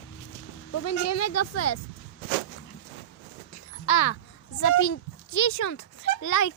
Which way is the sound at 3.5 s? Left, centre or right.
Left.